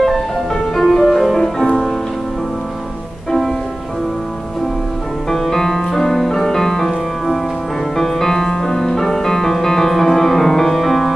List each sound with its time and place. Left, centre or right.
0.7 s music: centre
1.4 s music: centre
3.3 s music: centre
5.3 s music: centre